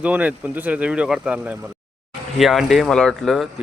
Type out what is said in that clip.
दोन आहेत, पण दुसऱ्याचा व्हिडिओ काढता आला नाही मला. हे अंडे मला वाटलं.